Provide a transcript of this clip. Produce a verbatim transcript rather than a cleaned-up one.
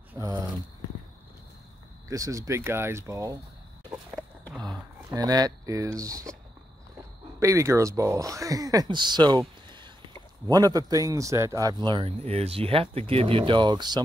Um, this is big guy's ball. Uh, and that is baby girl's ball. And so one of the things that I've learned is you have to give your dog some.